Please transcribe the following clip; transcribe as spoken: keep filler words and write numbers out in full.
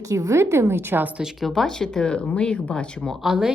Такі видимі часточки, бачите, ми їх бачимо, але